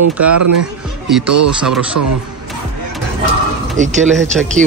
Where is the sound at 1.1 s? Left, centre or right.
Centre.